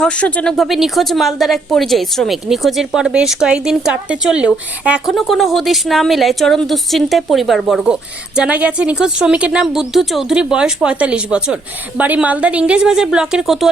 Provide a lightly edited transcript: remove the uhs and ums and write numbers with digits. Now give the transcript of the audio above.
রহস্যজনকভাবে নিখোঁজ মালদার এক পরিযায়ী শ্রমিক। নিখোঁজের পর বেশ কয়েকদিন কাটতে চললেও এখনও কোনো হদিশ না মেলায় চরম দুশ্চিন্তায় পরিবারবর্গ। জানা গেছে, নিখোঁজ শ্রমিকের নাম বুদ্ধু চৌধুরী, বয়স 45 বছর, বাড়ি মালদার ইংরেজবাজার ব্লকের।